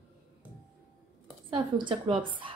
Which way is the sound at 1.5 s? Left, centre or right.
Centre.